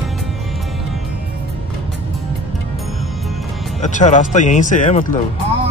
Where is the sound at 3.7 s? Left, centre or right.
Centre.